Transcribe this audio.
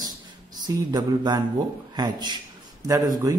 C double band O H, that is going